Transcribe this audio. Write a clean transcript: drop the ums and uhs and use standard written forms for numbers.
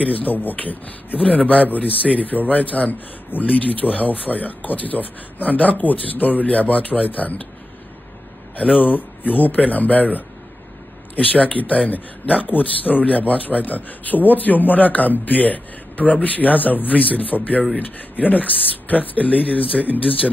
It is not working. Even in the Bible, they said if your right hand will lead you to hellfire, cut it off. Now that quote is not really about right hand. Hello, you hold pen and barrel. That quote is not really about right hand. So what your mother can bear, probably she has a reason for bearing it. You don't expect a lady in this generation.